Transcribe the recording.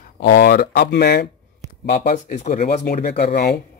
और अब मैं वापस इसको रिवर्स मोड में कर रहा हूँ।